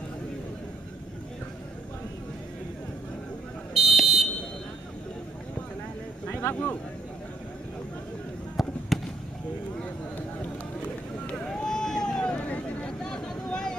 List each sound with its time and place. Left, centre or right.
3.7 s buzzer: centre
6.2 s a sound: left
8.5 s fireworks: centre
11.2 s vehicle: centre